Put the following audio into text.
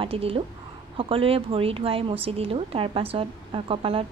মাতি দিলোঁ। সকলোৰে ভৰি ধুৱাই মচি দিলোঁ। তাৰ পাছত কপালত।